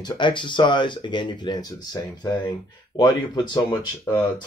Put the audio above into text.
To exercise, again, you could answer the same thing. Why do you put so much